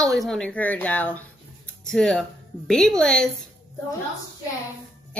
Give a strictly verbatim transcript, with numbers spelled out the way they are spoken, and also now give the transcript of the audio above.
Always want to encourage y'all to be blessed. Don't stress.